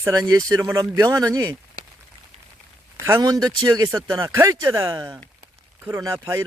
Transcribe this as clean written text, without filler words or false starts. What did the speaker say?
사란 예수 이름으로 명하노니 강원도 지역에서 떠나 갈지어다. 코로나 바이러스.